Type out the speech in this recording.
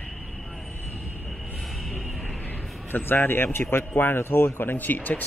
Thật ra thì em chỉ quay qua được thôi, còn anh chị check.